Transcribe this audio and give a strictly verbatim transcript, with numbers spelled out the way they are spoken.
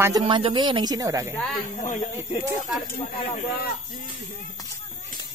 Mancing-mancing ki ning sini ora kae?